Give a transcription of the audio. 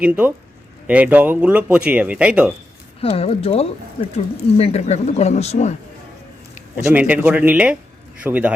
কিন্তু এই ডগাগুলো পচে যাবে, তাই তো? হ্যাঁ, এবার জল একটু মেনটেন করে, এখন তো গরমের সময়। এটা মেনটেন করে নিলে সুবিধা হয়।